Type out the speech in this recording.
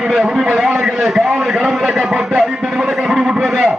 உரிமையாளர்களே, காலை களமிறக்கப்பட்டு 5 நிமிடங்கள் முடிவுற்றது.